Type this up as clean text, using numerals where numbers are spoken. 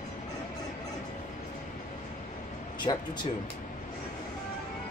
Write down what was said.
Chapter 2.